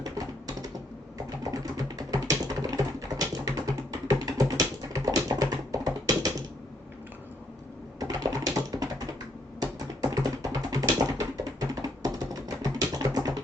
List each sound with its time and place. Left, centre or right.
0.0 s typing: right
4.1 s music: right
7.9 s typing: right
9.6 s music: right